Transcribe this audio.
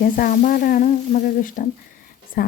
സാമ്പാറാണ് നമുക്കൊക്കെ ഇഷ്ടം.